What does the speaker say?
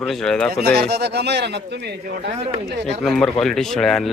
पूर्ण शेळ्या दाखवतोय. एक नंबर क्वालिटी शेळ्या आणल्या.